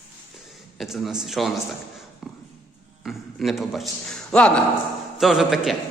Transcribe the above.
Это у нас, що у нас так? Не побачите. Ладно, то вже таке.